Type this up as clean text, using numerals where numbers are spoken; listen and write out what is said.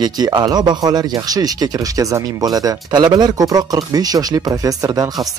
Negaki a'lo baholar yaxshi ishga kirishga zamin bo'ladi. Talabalar ko'proq 45 yoshli professordan.